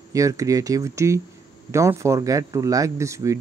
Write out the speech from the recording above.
your creativity. Don't forget to like this video.